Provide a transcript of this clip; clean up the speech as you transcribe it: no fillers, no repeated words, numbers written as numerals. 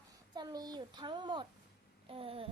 จะมีอยู่ทั้งหมด